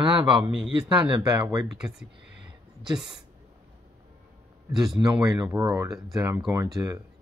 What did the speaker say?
Not about me. It's not in a bad way, because just there's no way in the world that I'm going to